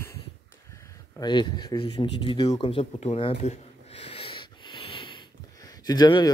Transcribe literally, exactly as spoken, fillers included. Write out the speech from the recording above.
Allez, je fais juste une petite vidéo comme ça pour tourner un peu. Si jamais il y a